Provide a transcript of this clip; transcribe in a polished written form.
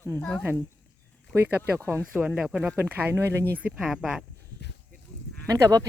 ว่าหัน คุยกับเจ้าของสวนแล้วเพิ่นว่าเพิ่นขายหน่วยละ25 บาท มันก็บ่แพ